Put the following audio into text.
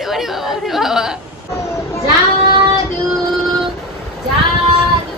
ওরে বাবা, ওরে বাবা। জাদু জাদু।